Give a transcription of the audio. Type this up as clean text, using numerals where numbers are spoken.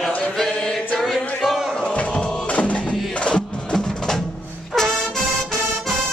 Another victory for Holy.